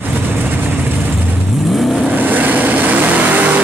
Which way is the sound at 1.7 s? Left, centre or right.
Centre.